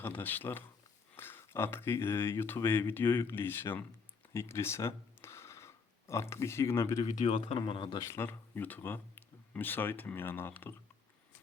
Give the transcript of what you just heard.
Arkadaşlar, artık YouTube'ya video yükleyeceğim Higris'e. Artık 2 güne bir video atarım arkadaşlar YouTube'a. Müsaitim yani artık.